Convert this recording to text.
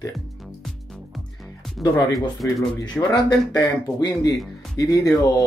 Dovrò ricostruirlo lì, ci vorrà del tempo, quindi i video